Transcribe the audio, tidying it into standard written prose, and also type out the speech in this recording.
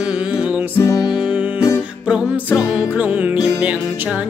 លងស្មងព្រមស្រង់ក្នុងនាមអ្នកចាញ់។